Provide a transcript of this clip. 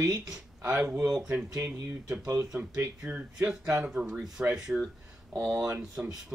Week, I will continue to post some pictures, just kind of a refresher on some